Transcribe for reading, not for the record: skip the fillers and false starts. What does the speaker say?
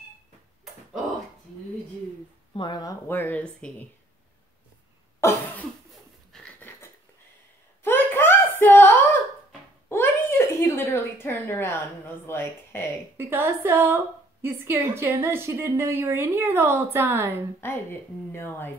Oh, Juju. Marla, where is he? Picasso! What are you? He literally turned around and was like, hey. Picasso, you scared Jenna. She didn't know you were in here the whole time. I didn't know.